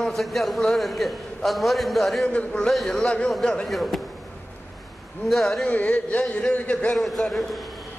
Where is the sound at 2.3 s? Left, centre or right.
Centre.